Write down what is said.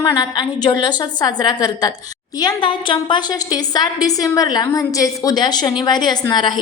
प्रमाणात आणि जल्लोषात साजरा करतात. यंदा चंपाषष्ठी 7 डिसेंबरला म्हणजेच उद्या शनिवारी असणार आहे.